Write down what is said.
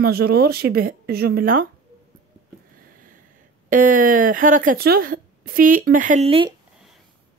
مجرور شبه جملة، حركته في محل.